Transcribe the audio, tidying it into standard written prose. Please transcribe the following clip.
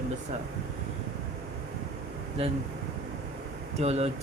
Besar dan teologi.